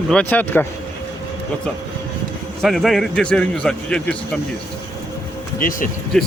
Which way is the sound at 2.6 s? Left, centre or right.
Centre.